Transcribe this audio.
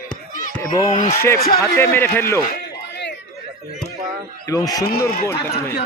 এবং সে হাতে মেরে ফেললো এবং সুন্দর গোল।